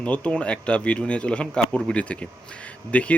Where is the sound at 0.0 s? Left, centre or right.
Centre.